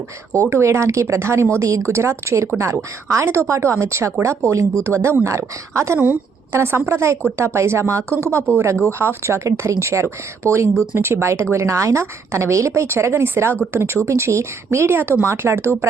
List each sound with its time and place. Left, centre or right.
0.5 s speech: right